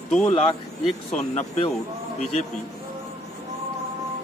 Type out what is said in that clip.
2,00,190 vote BJP।